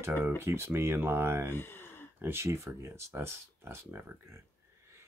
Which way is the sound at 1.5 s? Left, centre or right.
Left.